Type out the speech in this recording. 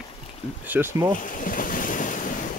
شو اسمه؟